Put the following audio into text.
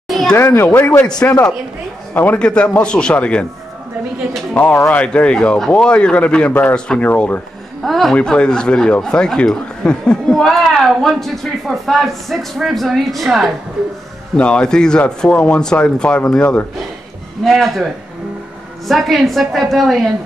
Daniel, wait, wait, stand up. I want to get that muscle shot again. Let me get the. All right, there you go. Boy, you're going to be embarrassed when you're older. When we play this video. Thank you. Wow, 1, 2, 3, 4, 5, 6 ribs on each side. No, I think he's got 4 on one side and 5 on the other. Now do it. Suck in, suck that belly in.